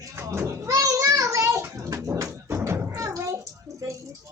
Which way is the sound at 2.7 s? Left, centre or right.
Right.